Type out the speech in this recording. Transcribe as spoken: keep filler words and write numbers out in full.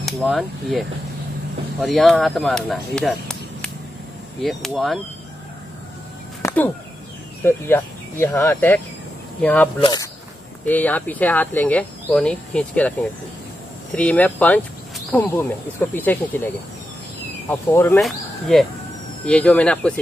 One ये, और यहाँ हाथ मारना है इधर, ये वन टू, तो या, यहाँ अटैक, यहाँ ब्लॉक, ये यहाँ पीछे हाथ लेंगे, कोनी खींच के रखेंगे। थ्री में पंच, बूम बूम में इसको पीछे खींच लेंगे, और फोर में ये ये जो मैंने आपको।